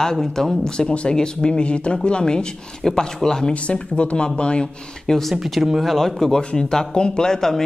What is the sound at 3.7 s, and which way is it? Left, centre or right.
Speech, left.